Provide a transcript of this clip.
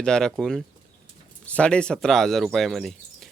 दाराकून 17,500 रुपयामध्ये.